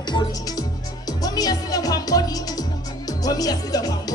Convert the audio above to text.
Body. When mi a siddung pon body, when mi a siddung pon